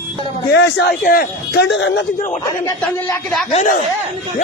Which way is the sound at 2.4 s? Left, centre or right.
Centre.